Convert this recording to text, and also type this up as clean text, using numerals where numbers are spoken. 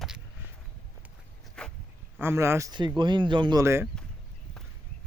আমরা আসছি গহীন জঙ্গলে।